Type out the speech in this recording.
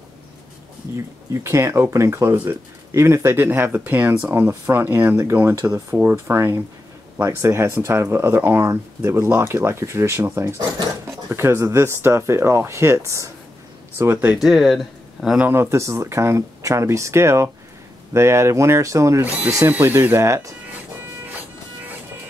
You can't open and close it. Even if they didn't have the pins on the front end that go into the forward frame, like say it had some type of other arm that would lock it like your traditional things. Because of this stuff, it all hits. So what they did, and I don't know if this is kind of trying to be scale, they added one air cylinder to simply do that.